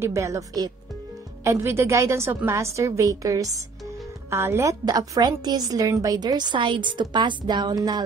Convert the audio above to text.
Develop it. And with the guidance of master bakers, let the apprentice learn by their sides to pass down.